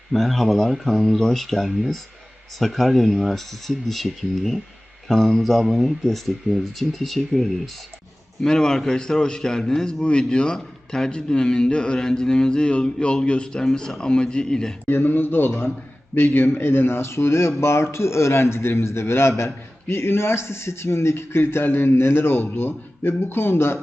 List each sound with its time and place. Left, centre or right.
0.1 s a man's voice: centre
14.8 s a man's voice: left